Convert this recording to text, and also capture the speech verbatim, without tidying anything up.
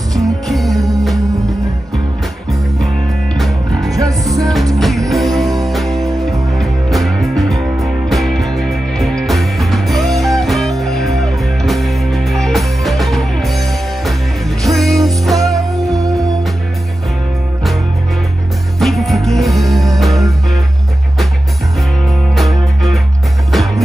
To kill, just out to kill. Dreams flow, people forget.